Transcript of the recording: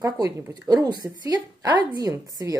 Какой-нибудь русый цвет, один цвет.